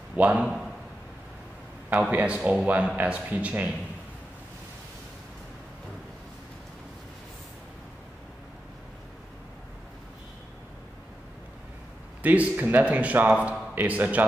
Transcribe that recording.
One LPS01 SP chain. This connecting shaft is adjusted.